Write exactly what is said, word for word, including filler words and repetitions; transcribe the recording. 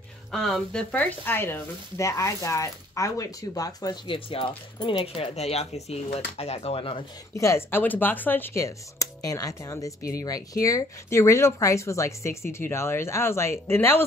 Um, the first item that I got, I went to BoxLunch Gifts, y'all. Let me make sure that y'all can see what I got going on, because I went to BoxLunch Gifts and I found this beauty right here. The original price was like sixty-two dollars. I was like, and that was